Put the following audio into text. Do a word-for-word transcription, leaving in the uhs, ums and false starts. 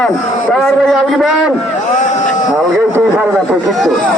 তার ভাই আলগি দেন, আলগেই তুই পারে না, ঠিকই তো।